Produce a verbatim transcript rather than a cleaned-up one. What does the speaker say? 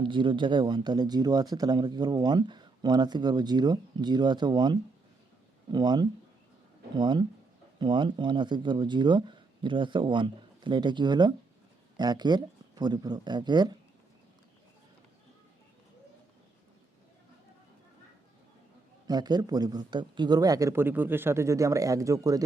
জিরোর জায়গায় ওয়ান, তাহলে জিরো আছে, তাহলে আমরা কী করবো? ওয়ান, ওয়ান আছে কী করবো? জিরো, জিরো আছে one, one, one, one, one আছে কী করবো? জিরো, জিরো আছে ওয়ান। তাহলে এটা কী হলো? একের পরিপূরক, একের একের পরিপূরক। তা কী করবো? একের পরিপূরকের সাথে যদি আমরা এক যোগ করে দিই।